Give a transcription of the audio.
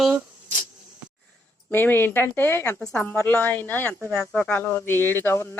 మేము ఏంటంటే ఎంత సమ్మర్లో అయినా ఎంత వేసవకాలం వేడిగా ఉన్నా.